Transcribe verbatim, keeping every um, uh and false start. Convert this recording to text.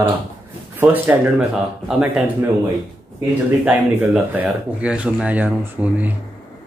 First standard में था, अब मैं टेंथ में हूँ भाई। ये जल्दी टाइम निकल जाता है यार। ओके सो मैं जा रहा हूँ सोने।